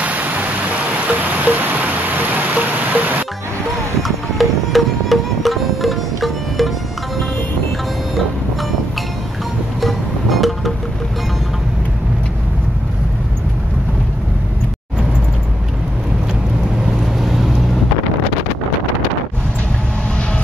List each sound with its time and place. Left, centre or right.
0.0 s rain: right
4.4 s music: centre
9.8 s music: centre
17.2 s vehicle: centre